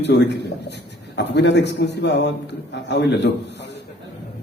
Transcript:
ചോദിക്കില്ല. അപ്പൊ പിന്നെ അത് എക്സ്ക്ലൂസീവ് ആവില്ലല്ലോ.